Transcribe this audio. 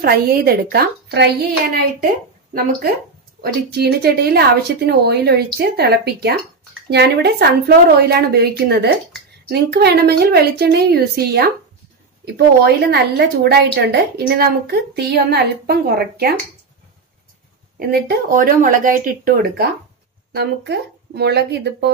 Fry ചെയ്തെടുക്കാം. Fry ചെയ്യാനായിട്ട് നമുക്ക് ഒരു ചീനിച്ചട്ടിയിൽ ആവശ്യത്തിന് ഓയിൽ ഒഴിച്ച് തിളപ്പിക്കാം. ഞാനിവിടെ സൺഫ്ലവർ ഓയിലാണ് ഉപയോഗിക്കുന്നത്. നിങ്ങൾക്ക് വേണമെങ്കിൽ വെളിച്ചെണ്ണയും യൂസ് ചെയ്യാം. ഇപ്പോൾ ഓയിൽ നല്ല ചൂടായിട്ടുണ്ട്. ഇനി നമുക്ക് തീ ഒന്ന് അല്പം കുറയ്ക്കാം. എന്നിട്ട് ഓരോ മുളകായിട്ട് ഇട്ട് കൊടുക്കാം. നമുക്ക് മുളക് ഇതുപോലെ.